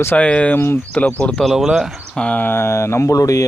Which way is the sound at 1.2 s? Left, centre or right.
Centre.